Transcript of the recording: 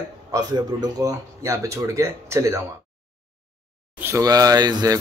और फिर ब्रूडो को यहाँ पे छोड़ के चले जाऊँगा। So guys.